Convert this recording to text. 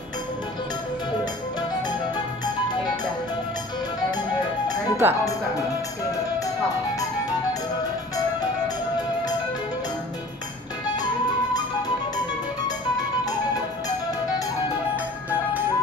Buka. Oh, buka. Oke. Pop.